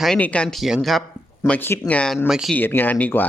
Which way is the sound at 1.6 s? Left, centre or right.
Left.